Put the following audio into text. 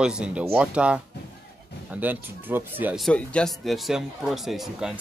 In the water and then to drops here. So it's just the same process. You can